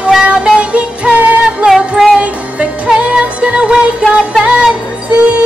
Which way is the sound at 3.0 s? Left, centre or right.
Right.